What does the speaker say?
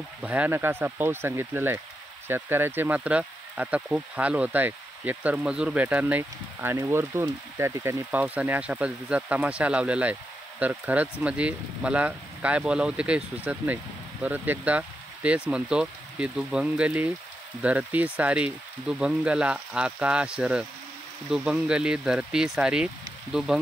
भयानक असा पाऊस सांगितलेला आहे. शेतकऱ्याचे मात्र आता खूप हाल होत आहे. एकतर मजूर भेटणार नाही आणि वरतून त्या ठिकाणी पावसाने अशा पद्धतीचा तमाशा लावलेला आहे. तर खरंच म्हणजे मला काय बोलावं ते काही सुचत नाही. परत एकदा तेच म्हणतो की दुभंगली धरती सारी दुभंगला आकाश र, दुभंगली धरती सारी.